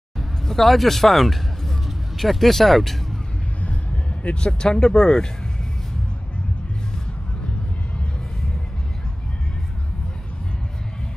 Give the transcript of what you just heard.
Look what I've just found. Check this out. It's a Thunderbird.